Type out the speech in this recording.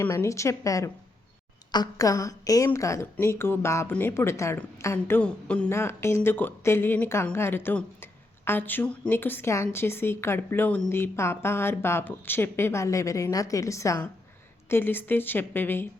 అని చెప్పారు. అక్క ఏం కాదు, నీకు బాబునే పుడతాడు అంటూ ఉన్న ఎందుకో తెలియని కంగారుతో, అచ్చు నీకు స్కాన్ చేసి కడుపులో ఉంది పాప ఆర్ బాబు చెప్పే వాళ్ళు ఎవరైనా తెలుసా? తెలిస్తే చెప్పవే.